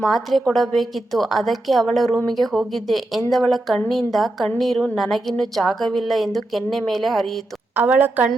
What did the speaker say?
ಮಾತ್ರೆ ಕೊಡಬೇಕಿತ್ತು, ಅದಕ್ಕೆ ಅವಳ ರೂಮಿಗೆ ಹೋಗಿದ್ದೆ ಎಂದವಳ ಕಣ್ಣಿಂದ ಕಣ್ಣೀರು ನನಗಿನ್ನು ಜಾಗವಿಲ್ಲ ಎಂದು ಕೆನ್ನೆ ಮೇಲೆ ಹರಿಯಿತು. ಅವಳ.